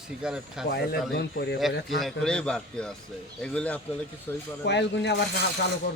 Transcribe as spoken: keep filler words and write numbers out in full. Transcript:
Cigarette খাচ্ছে, তাহলে কয়েলের ধুন পড়ে পড়ে এক টিহা করেই বাড়তি আছে। এগুলো আপনারা কি সই করেন? কয়েল গুনে আবার চালু।